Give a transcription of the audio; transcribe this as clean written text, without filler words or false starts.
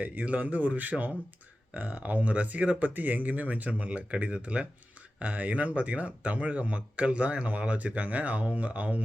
இதில் வந்து ஒரு விஷயம், அவங்க ரசிகரை பற்றி எங்கேயுமே மென்ஷன் பண்ணல கடிதத்தில். என்னென்னு பார்த்தீங்கன்னா, தமிழக மக்கள் தான் என்னை வாழ வச்சுருக்காங்க. அவங்க.